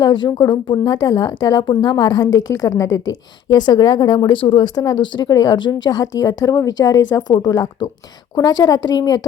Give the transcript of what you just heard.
अर्जुनकडून पुन्हा त्याला पुन्हा मारहाण देखील करण्यात येते. या सगळ्या घडामोडी सुरू असताना दुसरीकडे अर्जुनच्या हाती अथर्व विचारेचा फोटो लागतो. खुनाच्या रात्री मी.